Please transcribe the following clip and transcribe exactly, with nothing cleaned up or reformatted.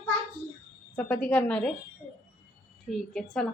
चपाती करणार आहे. ठीक आहे, चला.